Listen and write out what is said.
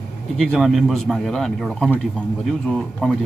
एक एकजना मेम्बर्स मागेर हामीले एउटा कमिटी फर्म गऱ्यौँ, जो कमिटी।